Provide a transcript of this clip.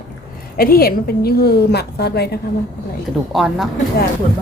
ไอ้ที่เห็นมันเป็นคือหมักซอสไว้นะคะ มันอะไร กระดูกอ่อนเนาะ จ้ะ